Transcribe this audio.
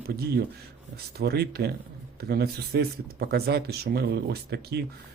Подію створити, на всю всесвіт показати, що ми ось такі.